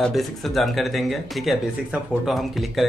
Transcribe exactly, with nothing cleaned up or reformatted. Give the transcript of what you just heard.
Basic से जानकारी देंगे, ठीक है। बेसिक सा फोटो हम क्लिक करेंगे।